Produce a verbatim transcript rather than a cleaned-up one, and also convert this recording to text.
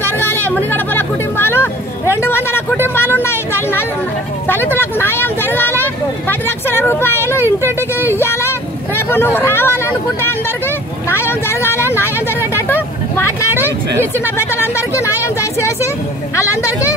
జరగాలి. మునిగడపల కుటుంబాలు రెండు వందల కుటుంబాలు ఉన్నాయి. దళితులకు న్యాయం జరగాలి. పది లక్షల రూపాయలు ఇంటింటికి ఇయ్యాలి. రేపు నువ్వు రావాలనుకుంటే అందరికి న్యాయం జరగాలి. న్యాయం జరిగేటట్టు మాట్లాడి ఈ చిన్న పెద్దలందరికీ న్యాయం చేసేసి వాళ్ళందరికీ.